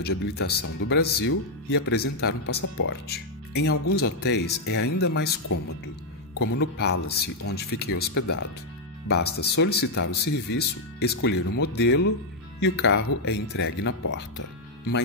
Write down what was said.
De habilitação do Brasil e apresentar um passaporte. Em alguns hotéis é ainda mais cômodo, como no Palace, onde fiquei hospedado. Basta solicitar o serviço, escolher o modelo e o carro é entregue na porta. Mas